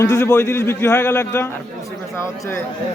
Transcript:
শুনতেছি 35 বিক্রি হয়ে গেল একটা। আর কুচি বেচা হচ্ছে।